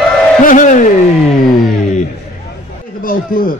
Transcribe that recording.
Hey! Regenboogkleur.